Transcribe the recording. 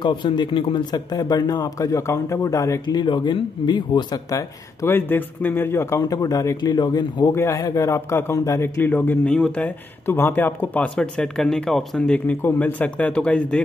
का ऑप्शन देखने को मिल सकता है, वरना आपका जो अकाउंट है वो डायरेक्टली लॉगिन भी हो सकता है। तो गाइस देख सकते हैं मेरा जो अकाउंट है वो डायरेक्टली लॉगिन हो गया है। अगर आपका account directly login नहीं होता है तो वहाँ पे आपको पासवर्ड सेट करने का ऑप्शन देखने को मिल सकता है। तो गाइस देख